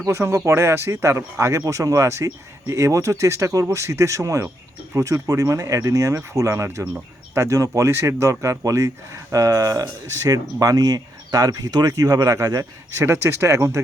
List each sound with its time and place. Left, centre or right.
0.1 s speech: right
13.1 s speech: right